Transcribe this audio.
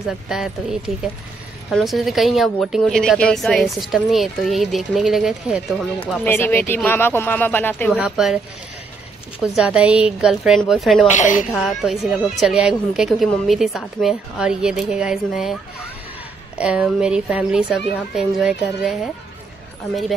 सकता है, तो ये ठीक है। हम लोग सोचे थे कहीं यहाँ वोटिंग वोटिंग का तो सिस्टम नहीं है, तो यही देखने के लिए गए थे। तो हम लोग वापस मेरी बेटी मामा को मामा बनाते हुए वहाँ पर कुछ ज़्यादा ही गर्लफ्रेंड बॉयफ्रेंड वहाँ पर ही था, तो इसीलिए हम लोग चले आए घूम के, क्योंकि मम्मी थी साथ में। और ये देखिए गाइस, मैं मेरी फैमिली सब यहाँ पे एंजॉय कर रहे हैं और मेरी।